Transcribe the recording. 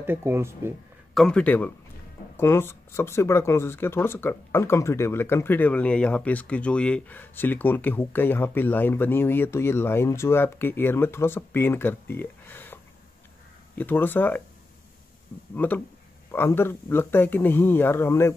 आते हैं कॉन्स पे। कंफर्टेबल कॉन्स, सबसे बड़ा कॉन्स इसका थोड़ा सा अनकंफर्टेबल है, कंफर्टेबल नहीं है। यहाँ पे इसके जो ये सिलिकॉन के हुक है, यहाँ पे लाइन बनी हुई है, तो ये लाइन जो है आपके ईयर में थोड़ा सा पेन करती है। ये थोड़ा सा मतलब अंदर लगता है कि नहीं यार हमने।